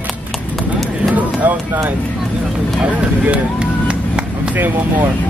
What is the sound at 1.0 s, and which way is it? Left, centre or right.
Run, right.